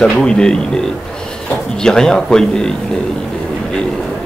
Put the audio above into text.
Tableau, il dit rien, quoi. Il est.